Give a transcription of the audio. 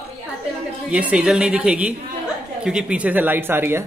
ये सेजल नहीं दिखेगी क्योंकि पीछे से लाइट्स आ रही है।